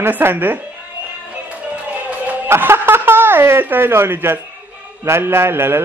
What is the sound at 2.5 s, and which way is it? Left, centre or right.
Speech, right.